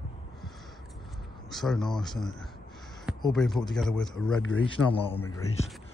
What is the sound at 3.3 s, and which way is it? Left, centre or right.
Speech, centre.